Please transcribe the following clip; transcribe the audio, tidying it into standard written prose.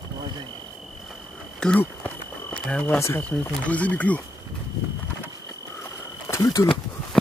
चलो। है वो आसपास में। वहाँ से निकलो, चलो चलो।